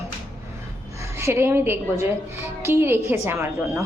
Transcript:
সেটাই আমি দেখবো যে কী রেখেছে আমার জন্য।